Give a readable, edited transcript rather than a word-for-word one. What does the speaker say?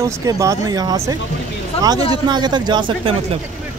उसके बाद में यहाँ से आगे जितना आगे तक जा सकते हैं मतलब।